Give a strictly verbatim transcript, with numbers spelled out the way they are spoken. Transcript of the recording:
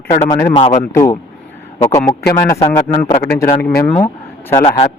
మాట్లాడడం అనేది మా వంతు. ఒక ముఖ్యమైన సంఘటనను ప్రకటించడానికి మేము చాలా హ్యాపీ.